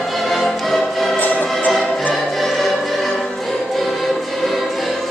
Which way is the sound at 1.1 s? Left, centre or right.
Left.